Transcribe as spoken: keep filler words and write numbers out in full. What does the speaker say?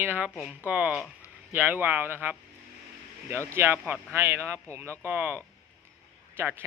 นี่นะครับผมก็ย้ายวาล์วนะครับ เดี๋ยวเจีย pot ให้นะครับผมแล้วก็ จัดแค